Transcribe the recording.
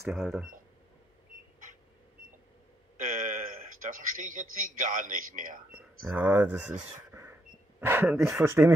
Gehalte. Da verstehe ich jetzt Sie gar nicht mehr. Ja, das ist. Ich verstehe mich.